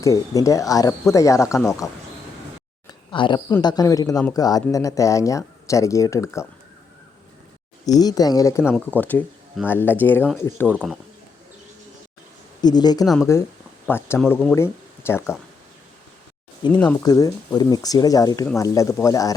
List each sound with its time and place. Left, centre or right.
0.0 s speech: centre
3.1 s a woman's voice: centre
7.9 s speech: centre
10.7 s speech: centre
12.6 s speech: centre
16.7 s speech: centre